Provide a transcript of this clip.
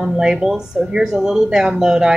Labels. So here's a little download I